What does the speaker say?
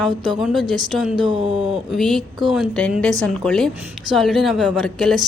ನಾವು ತೊಗೊಂಡು ಜಸ್ಟ್ ಒಂದು ವೀಕ್, ಒಂದು 10 ಡೇಸ್ ಅಂದ್ಕೊಳ್ಳಿ. ಸೊ ಆಲ್ರೆಡಿ ನಾವು ವರ್ಕೆಲ್ಲ.